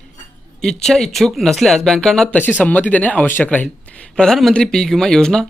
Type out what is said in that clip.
इच्छुक नसल्यास बँकांना तशी संमती देणे आवश्यक राहील. प्रधानमंत्री पीक विमा योजना.